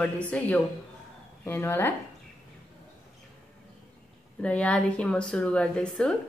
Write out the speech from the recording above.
गर्दैछु यो, हेर्नु होला। र यहाँदेखि म सुरु गर्दैछु।